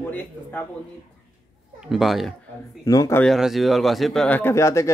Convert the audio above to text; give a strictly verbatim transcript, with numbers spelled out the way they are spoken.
Por esto está bonito. Vaya, nunca había recibido algo así, pero es que fíjate que